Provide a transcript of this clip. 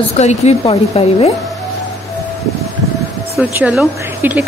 କରିକି ବି ପଢ଼ିପାରିବେ। ସୋ ଚଲୋ, ଏଠି।